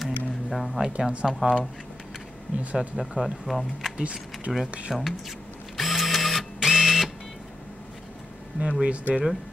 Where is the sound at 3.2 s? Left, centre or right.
Centre.